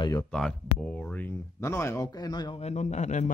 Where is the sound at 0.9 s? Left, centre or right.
Left.